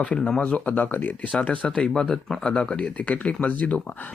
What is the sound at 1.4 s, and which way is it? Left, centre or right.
Speech, left.